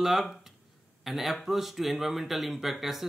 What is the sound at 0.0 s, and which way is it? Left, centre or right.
Speech, centre.